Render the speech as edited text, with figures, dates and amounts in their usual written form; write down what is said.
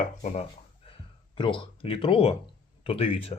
Вона 3-літрова, то дивіться.